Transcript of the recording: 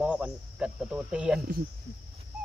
មកបានគិតទទួលទាន។